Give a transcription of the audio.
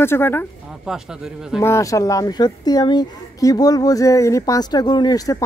হচ্ছে কয়টা? আমার 5টা ধরে বেচা। মাশাআল্লাহ, আমি সত্যি আমি কি বলবো যে ইনি 5টা গরু নিয়ে এসেছে।